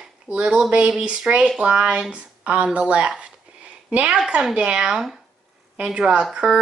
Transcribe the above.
Little baby straight lines on the left. Now come down and draw a curve.